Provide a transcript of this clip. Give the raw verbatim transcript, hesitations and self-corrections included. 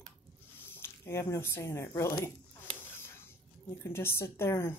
You have no say in it, really. You can just sit there and